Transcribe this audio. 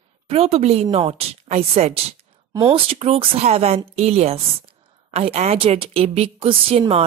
Probably not, I said. Most crooks have an alias. I added a big question mark.